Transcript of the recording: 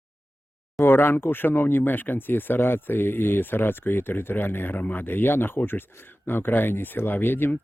Доброго ранку, шановні мешканці Сарати і Саратської територіальної громади. Я знаходжусь на окраїні села Відім.